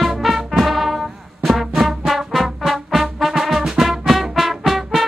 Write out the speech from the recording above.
(no speech)